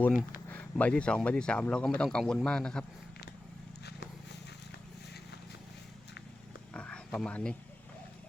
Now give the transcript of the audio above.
ใบที่2ใบที่3เราก็ไม่ต้องกังวลมากนะครับ ประมาณนี้